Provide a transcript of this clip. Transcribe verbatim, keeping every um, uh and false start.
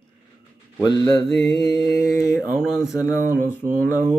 والذي أرسل رسوله.